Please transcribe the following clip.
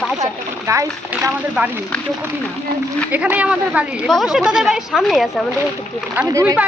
Guys, এটা আমাদের বাড়ি, চৌপতি না, এখানেই আমাদের বাড়ি। অবশ্যই তোদের বাড়ির সামনেই আছে, আমাদের একটু দূরে। আমি দুই।